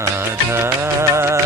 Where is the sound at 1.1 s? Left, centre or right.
Right.